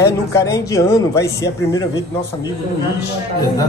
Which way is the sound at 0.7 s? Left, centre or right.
Centre.